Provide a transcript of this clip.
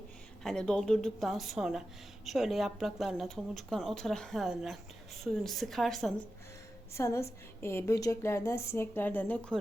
Hani doldurduktan sonra şöyle yapraklarına, tomurcuklarına, o taraflarına suyunu sıkarsanız böceklerden, sineklerden de korur.